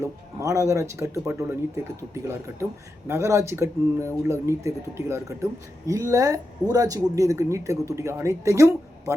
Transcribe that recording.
மாநகராட்சி கட்டுப்பாட்டில் உள்ள நீர்த்தேக்க தொட்டிகளாக இருக்கட்டும், நகராட்சி உள்ள நீர்த்தேக்க தொட்டிகளாக இருக்கட்டும், இல்லை ஊராட்சி ஒன்றியத்துக்கு நீர்த்தேக்க தொட்டிகள் அனைத்தையும்.